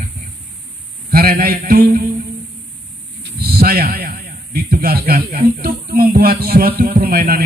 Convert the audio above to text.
Karena itu saya ditugaskan untuk membuat suatu permainan.